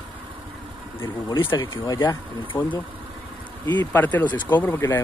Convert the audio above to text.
del futbolista que quedó allá en el fondo y parte de los escombros, porque la